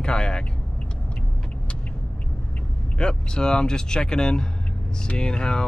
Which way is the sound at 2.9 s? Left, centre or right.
Left.